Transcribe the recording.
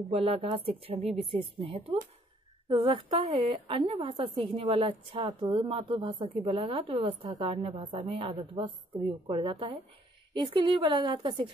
बलाघात शिक्षण भी विशेष महत्व रखता है। अन्य भाषा सीखने वाला छात्र मातृभाषा की बलाघात व्यवस्था का अन्य भाषा में आदतवश प्रयोग कर जाता है। इसके लिए बलाघात का शिक्षण।